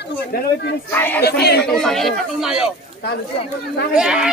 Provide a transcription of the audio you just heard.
Dalawa yung pinusta. Isang Patunay, oh. Talo siya.